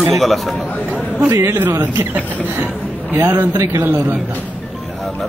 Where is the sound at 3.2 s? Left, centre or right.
Right.